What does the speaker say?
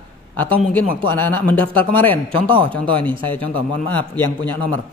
Atau mungkin waktu anak-anak mendaftar kemarin. Contoh ini saya contoh, mohon maaf yang punya nomor.